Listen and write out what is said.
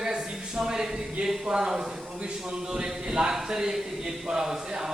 জিপসামের একটি গেট করানো হয়েছে, খুবই সুন্দর একটি লাক্সারি একটি গেট করা হয়েছে।